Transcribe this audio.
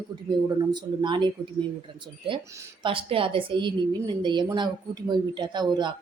கூட்டி போய் விடணும்னு சொல்லு, நானே கூட்டி போய் விட்றேன்னு சொல்லிட்டு ஃபஸ்ட்டு அதை செய்ய நிவின். இந்த யமுனாவை கூட்டி போய் விட்டால் தான் ஒரு.